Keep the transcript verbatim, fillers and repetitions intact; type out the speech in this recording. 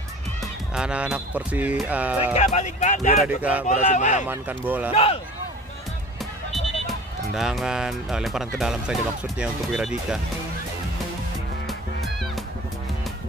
Anak-anak Persi uh, Wiradika berhasil mengamankan bola. Tendangan, uh, lemparan ke dalam saja maksudnya untuk Wiradika.